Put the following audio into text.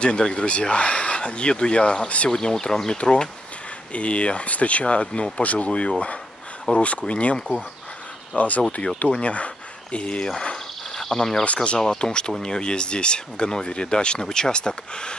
День, дорогие друзья. Еду я сегодня утром в метро и встречаю одну пожилую русскую немку. Зовут ее Тоня. И она мне рассказала о том, что у нее есть здесь, в Ганновере, дачный участок.